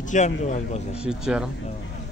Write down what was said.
7,5 dep atır bazar. 7,5.